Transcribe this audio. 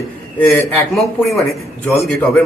এক মগ পরিমাণে জল দিয়ে টবের।